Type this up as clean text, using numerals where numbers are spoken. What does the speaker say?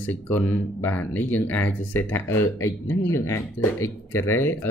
ស្វ័យគុណបាទនេះយើងអាចសរសេរថា ex ហ្នឹងយើងអាចសរសេរ x ការ៉េ។